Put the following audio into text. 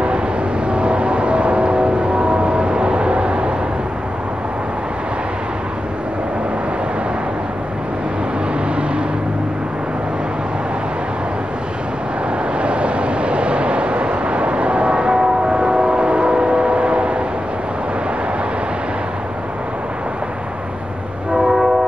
(no speech)